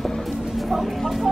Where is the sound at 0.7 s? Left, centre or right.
Centre.